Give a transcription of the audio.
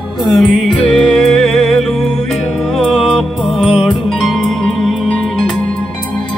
Hallelujah പാടും.